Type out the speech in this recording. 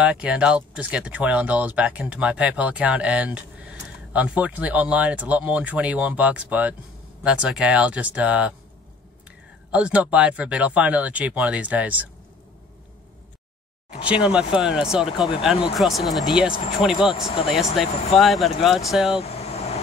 Back, and I'll just get the $21 back into my PayPal account, and unfortunately online it's a lot more than 21 bucks, but that's okay. I'll just not buy it for a bit. I'll find another cheap one of these days. Ka-ching on my phone, I sold a copy of Animal Crossing on the DS for 20 bucks. Got that yesterday for 5 at a garage sale.